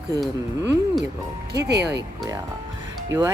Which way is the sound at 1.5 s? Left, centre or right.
Right.